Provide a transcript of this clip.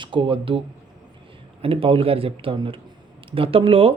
ఉంచుకోవద్దు అని పౌలు గారు చెప్తా ఉన్నారు. గతంలో.